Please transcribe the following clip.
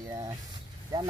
Giá.